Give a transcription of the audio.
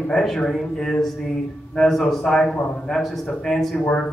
Measuring is the mesocyclone, and that's just a fancy word